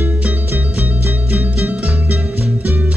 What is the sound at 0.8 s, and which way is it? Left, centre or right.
Music, right.